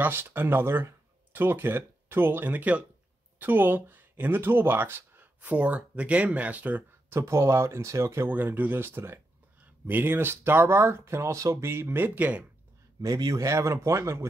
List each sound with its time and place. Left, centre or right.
0.0 s speech: right
7.2 s speech: right
8.3 s speech: right
13.0 s a man's voice: right
13.4 s speech: right